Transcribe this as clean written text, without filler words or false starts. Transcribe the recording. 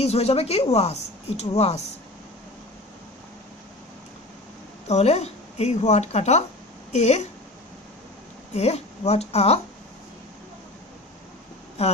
Is হয়ে যাবে কি? ওয়াজ, ইট ওয়াজ। তাহলে এই হোয়াট কাটা, a what a.